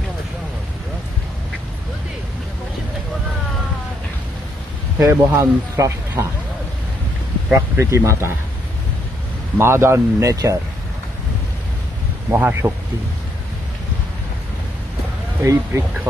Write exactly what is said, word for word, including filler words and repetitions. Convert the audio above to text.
হে মহান স্রষ্টা, প্রকৃতি মাতা, মাদার নেচার, মহাশক্তি, এই বৃক্ষ।